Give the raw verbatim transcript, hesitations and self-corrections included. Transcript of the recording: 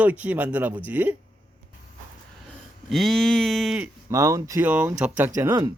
이렇게 만드나 보지. 이 마운트형 접착제는.